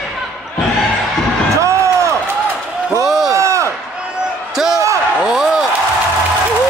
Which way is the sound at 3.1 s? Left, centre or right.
Centre.